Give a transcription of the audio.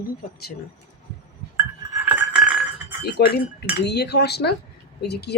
পাচ্ছে না। এই কয়দিন দুইয়ে খাওয়াস না, ওই যে কি।